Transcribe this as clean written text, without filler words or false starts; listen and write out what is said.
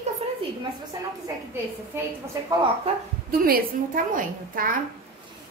Fica franzido, mas se você não quiser que dê esse efeito, você coloca do mesmo tamanho, tá?